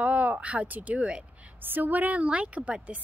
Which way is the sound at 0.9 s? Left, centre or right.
Right.